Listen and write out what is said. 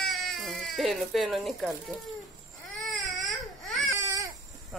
पेनो पेनो निकाल के।